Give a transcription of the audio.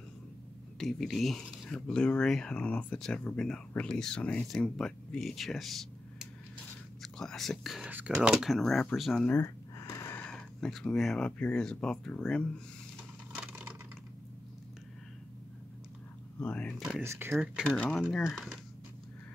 DVD or Blu-ray. I don't know if it's ever been released on anything but VHS. It's classic. It's got all kind of wrappers on there. Next movie I have up here is Above the Rim. I enjoy this character on there.